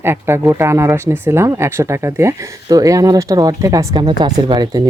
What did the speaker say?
একটা গোটা আনারস নিয়েছিলাম 100 টাকা দিয়ে। তো এই আনারসটার অর্ধেক আজকে আমরা চাচির বাড়িতে নিয়ে।